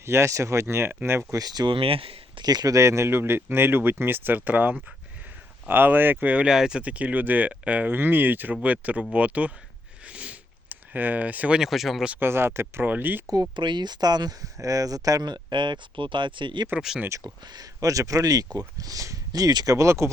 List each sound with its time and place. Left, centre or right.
0.0 s speech: right
1.4 s speech: right
2.7 s speech: right; by 9.5 s centre
10.1 s a sound: centre
11.6 s speech: centre
12.2 s speech: right
13.2 s speech: right
17.2 s speech: right
19.7 s speech: right